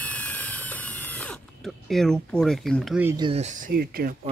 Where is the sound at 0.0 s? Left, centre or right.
Centre.